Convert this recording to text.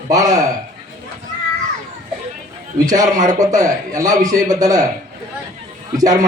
ಭಾಳ ವಿಚಾರ ಮಾಡ್ಕೊತ ಎಲ್ಲ ವಿಷಯ ಬದ್ದಲ ವಿಚಾರ.